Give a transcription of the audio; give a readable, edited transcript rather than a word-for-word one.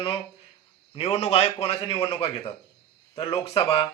निवडणूक आयोग कोणाच्या निवडणुका घेतात? तर लोकसभा.